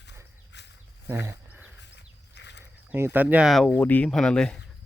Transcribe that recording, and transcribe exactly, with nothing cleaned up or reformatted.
อ่า นี่ตัดหญ้าโอ้ดีขนาดเลย